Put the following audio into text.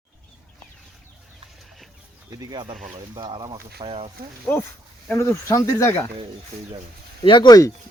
এদিকে আদার ভালো, এন্দা আরাম আছে, ছায়া আছে। উফ, এমনি তো শান্তির জায়গা। সেই জায়গা। ইয়া কই?